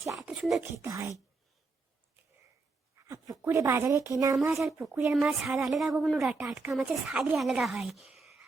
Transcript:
এত সুন্দর খেতে হয়। আর পুকুরে বাজারে কেনা মাছ আর পুকুরের মাছ স্বাদ আলাদা গো বন্ধুরা, টাটকা মাছের স্বাদই আলাদা হয়।